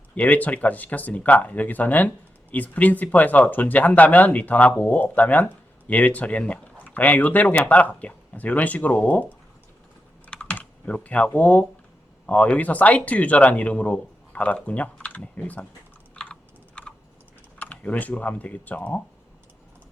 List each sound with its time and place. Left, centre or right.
0.2 s speech: centre
10.2 s typing: centre
11.3 s speech: centre
16.3 s computer keyboard: centre
17.6 s speech: centre